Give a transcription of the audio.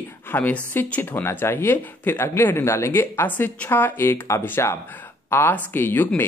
हमें शिक्षित होना चाहिए। फिर अगले हेडिंग डालेंगे अशिक्षा एक अभिशाप। आज के युग में।